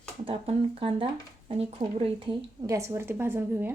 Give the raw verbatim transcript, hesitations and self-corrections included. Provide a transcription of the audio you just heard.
आता आपण कांदा आणि खोबरं इथे गॅसवरती भाजून घेऊया.